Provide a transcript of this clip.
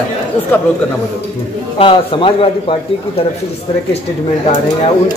उसका विरोध करना बहुत जरूरी है। समाजवादी पार्टी की तरफ से जिस तरह के स्टेटमेंट आ रहे हैं उन।